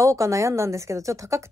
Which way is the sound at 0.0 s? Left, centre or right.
Right.